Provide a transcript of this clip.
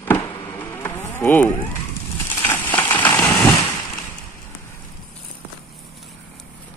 Oh.